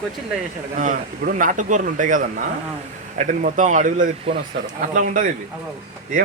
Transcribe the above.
వచ్చి ఇలా చేసారు. ఇప్పుడు నాటు గొర్రెలు ఉంటాయి కదన్న, వాటిని మొత్తం అడవిలో తిప్పుకొని వస్తారు, అట్లా ఉండదు ఇవి. ఏం.